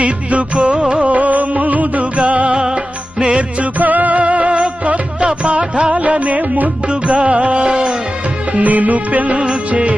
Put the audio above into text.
దిద్దుకో ముందుగా, నేర్చుకో కొత్త పాఠాలనే ముద్దుగా, నిన్ను పెంచే.